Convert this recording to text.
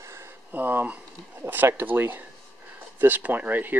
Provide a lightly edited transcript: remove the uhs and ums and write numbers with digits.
Effectively, this point right here.